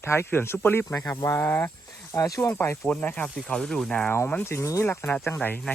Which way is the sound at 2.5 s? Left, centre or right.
Left.